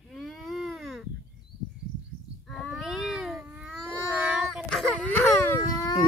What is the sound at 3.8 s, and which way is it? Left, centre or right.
Cat, right.